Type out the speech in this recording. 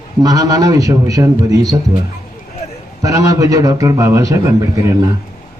महामानव विश्वभूषण बोधिसत्व परमपूज्य डॉक्टर बाबासाहेब आंबेडकर यांना.